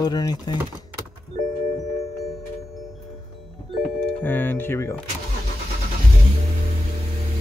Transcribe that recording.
Or anything. And here we go.